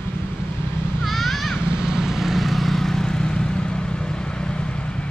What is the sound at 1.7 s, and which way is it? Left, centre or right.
Vehicle, centre.